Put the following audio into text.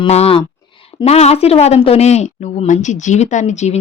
అమ్మా, నా ఆశీర్వాదంతోనే నువ్వు మంచి జీవితాన్ని.